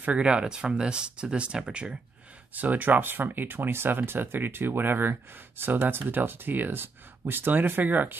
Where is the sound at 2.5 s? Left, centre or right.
Right.